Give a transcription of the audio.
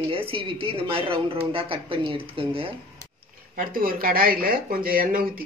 சீவிட்டு இந்த மாதிரி ரவுண்ட் ரவுண்டாக கட் பண்ணி எடுத்துக்கோங்க. அடுத்து ஒரு கடாயில் கொஞ்சம் எண்ணெய் ஊற்றி.